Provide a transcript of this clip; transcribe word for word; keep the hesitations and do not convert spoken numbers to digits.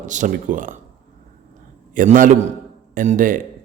ശ്രമിക്കുക. എന്നാലും എന്റെ.